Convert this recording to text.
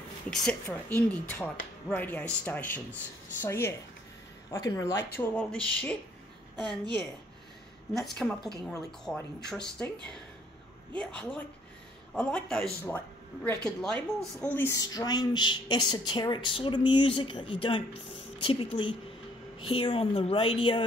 Except for indie type radio stations. So yeah, I can relate to a lot of this shit. And yeah, and that's come up looking really quite interesting. Yeah, I like those like record labels, all this strange esoteric sort of music that you don't typically hear on the radio.